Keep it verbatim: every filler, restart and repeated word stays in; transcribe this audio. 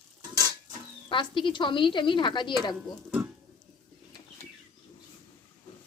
পাঁচ থেকে ছ মিনিট আমি ঢাকা দিয়ে রাখবো।